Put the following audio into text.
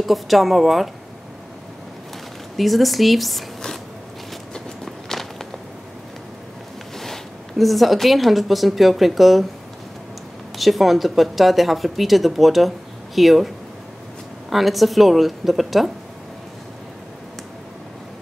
Of Jamawar. These are the sleeves. This is again 100% pure crinkle chiffon dupatta. They have repeated the border here, and it's a floral dupatta.